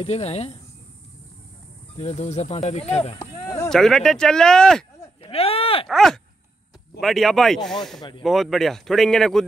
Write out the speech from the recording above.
तेरा है तेरा 2 से 5 दिक्कत है। चल बेटे चल, बढ़िया भाई, बहुत बढ़िया। थोड़े इंगे ना कूद।